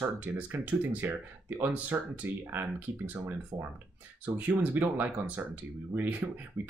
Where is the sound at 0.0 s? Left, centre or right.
Right.